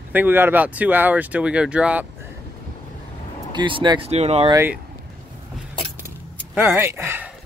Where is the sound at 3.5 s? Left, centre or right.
Centre.